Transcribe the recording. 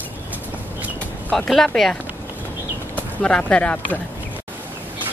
Kok gelap ya? Meraba-raba.